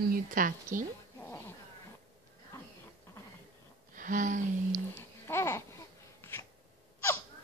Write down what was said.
You talking? Hi.